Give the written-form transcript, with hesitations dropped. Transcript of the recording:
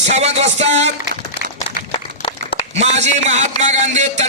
सावंत वस्ताद, माजी महात्मा गांधी.